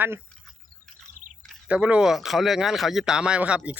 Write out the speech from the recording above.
แต่บ่รู้ว่าเขาเลิกงานเขาสิตามมาบ่ครับ อีก